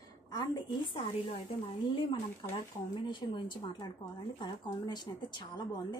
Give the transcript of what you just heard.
And ఈ శారీలో అయితే మళ్ళీ మనం కలర్ కాంబినేషన్ గురించి మాట్లాడుకోవాలండి. కలర్ కాంబినేషన్ అయితే చాలా బాగుంది.